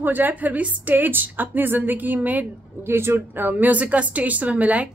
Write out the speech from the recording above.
हो जाए, फिर भी स्टेज अपनी जिंदगी में, ये जो म्यूजिक का स्टेज तुम्हें मिला है।